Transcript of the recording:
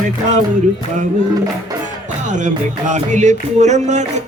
കാവൊരു Kavu, പാറമേക്കാവിലെ Pooram.